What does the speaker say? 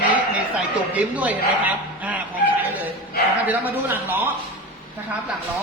นี้มีใส่จุกยิ้มด้วยเห็นไหมครับพร้อมใช้เลยนะครับเดี๋ยวเรามาดูหลังล้อ นะครับ หลังล้อ